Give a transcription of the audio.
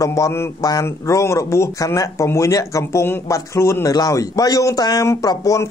តំបន់បានរងរបួស ខណៈ6នាក់កំពុងបាត់ខ្លួននៅឡើយ។ បើយោងតាមប្រព័ន្ធ